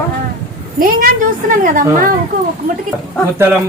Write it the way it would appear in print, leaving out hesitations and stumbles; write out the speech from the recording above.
నేను కానీ చూస్తున్నాను కదమ్మా, ఒక ముట్టుకి. ముత్యాలమ్మ.